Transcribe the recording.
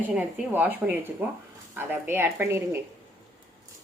Ration அரிசி wash பண்ணி வச்சுருக்கோம், அதை அப்படியே ஆட் பண்ணிடுங்க.